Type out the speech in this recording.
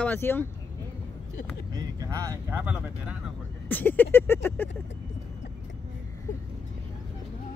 Grabación. Sí, que para los veteranos, porque.